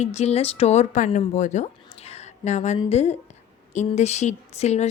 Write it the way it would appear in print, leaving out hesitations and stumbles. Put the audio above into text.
ஃப்ரிட்ஜில் ஸ்டோர் பண்ணும்போதும் நான் வந்து இந்த ஷீட், சில்வர்.